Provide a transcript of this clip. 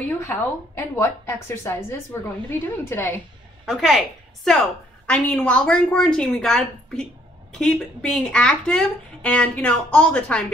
You how and what exercises we're going to be doing today. Okay, so, I mean, while we're in quarantine, we gotta keep being active and, you know, all the time.